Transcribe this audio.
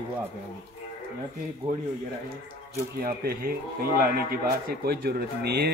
वो आप यहाँ पे घोड़ी वगैरह है जो कि यहाँ पे है, कहीं लाने की बाहर से कोई ज़रूरत नहीं है।